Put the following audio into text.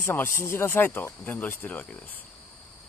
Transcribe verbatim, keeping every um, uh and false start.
様を信じなさいと伝道しているわけです。